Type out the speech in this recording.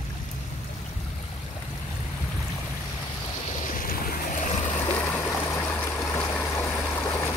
(no speech)